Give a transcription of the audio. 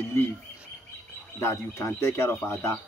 Believe that you can take care of Ada.